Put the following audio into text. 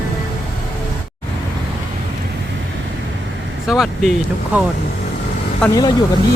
สวัสดีทุกคน ตอนนี้เราอยู่กันที่